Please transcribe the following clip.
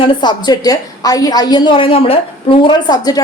Subject. I എന്ന് പറയുന്നത് നമ്മൾ പ്ലൂറൽ സബ്ജക്റ്റ്.